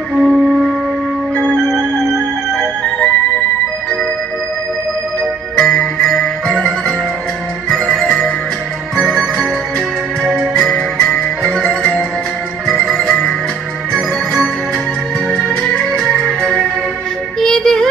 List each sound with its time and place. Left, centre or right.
0.2 s music: centre
1.3 s music: centre
5.6 s jingle bell: centre
7.7 s music: centre
15.6 s music: centre
17.4 s child singing: centre